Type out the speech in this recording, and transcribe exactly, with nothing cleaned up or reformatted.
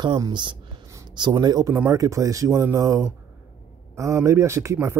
Comes. So when they open the marketplace, you wanna know, uh, maybe I should keep my first.